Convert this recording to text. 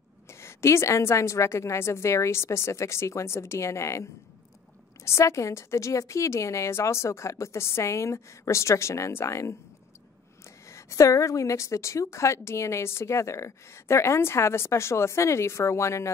These enzymes recognize a very specific sequence of DNA. Second, the GFP DNA is also cut with the same restriction enzyme. Third, we mix the two cut DNAs together. Their ends have a special affinity for one another.